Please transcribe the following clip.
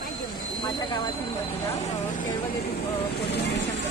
माझ्या गावातील महिला केळवदे पोलीस स्टेशन.